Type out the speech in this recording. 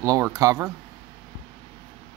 Lower cover.